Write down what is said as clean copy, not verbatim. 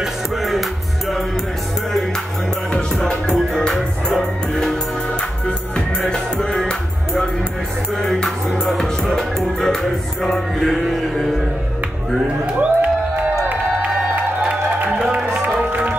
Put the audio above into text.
Next Waves, ja die Next Waves in deiner Stadt, wo der Rest lang geht. Wir sind die Next Wave, ja die Next Waves in deiner Stadt, wo der Rest lang geht. Vielleicht auch.